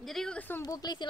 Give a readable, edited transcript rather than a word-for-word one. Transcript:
Yo digo que es un bucle y si no